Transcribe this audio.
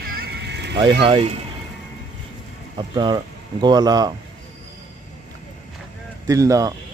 High high আপনার গোয়ালা, তিলনা।